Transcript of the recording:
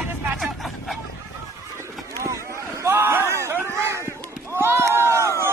This matchup.